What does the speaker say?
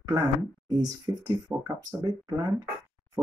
Plan is 50 for Kapsabet plant,